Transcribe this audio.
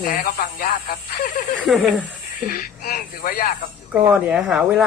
แท้ก็ฟังยากครับ ถือว่ายากครับ ก็เดี๋ยวหาเวลา